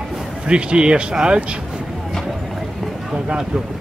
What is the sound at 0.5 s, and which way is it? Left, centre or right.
Speech, right.